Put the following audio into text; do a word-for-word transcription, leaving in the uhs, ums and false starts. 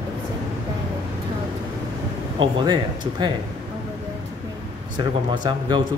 Exit baggage counter. Over there to pay. Over there to pay. Say it one more time. Go to.